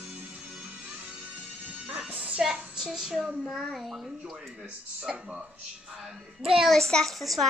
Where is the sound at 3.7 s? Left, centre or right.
Centre.